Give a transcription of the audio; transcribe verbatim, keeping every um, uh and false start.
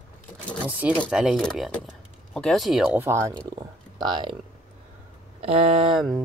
史迪仔匿咗俾人嘅，我幾多次攞翻嘅咯喎，但係誒唔。